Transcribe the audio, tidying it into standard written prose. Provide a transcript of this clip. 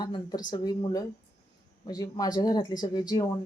नंतर सगळी मुलं, म्हणजे माझ्या घरातले सगळे जेवण.